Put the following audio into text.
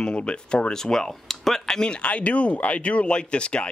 A little bit forward as well. But I mean, I do like this guy.